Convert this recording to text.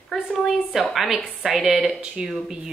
Personally, so I'm excited to be